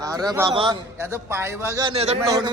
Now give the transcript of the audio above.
अरे बाबा, याचा पाय बघा आणि याचा तोंड.